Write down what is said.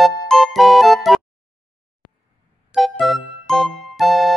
(no speech)